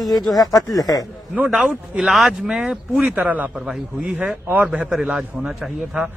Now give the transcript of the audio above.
ये जो है कत्ल है। नो डाउट इलाज में पूरी तरह लापरवाही हुई है और बेहतर इलाज होना चाहिए था।